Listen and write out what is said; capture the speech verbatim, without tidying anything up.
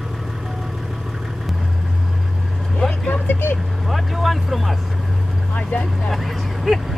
Here he comes again. What do you want from us? I don't know.